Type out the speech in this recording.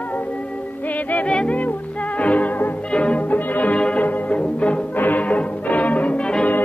Se debe de usar.